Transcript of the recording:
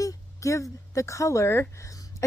Give the color a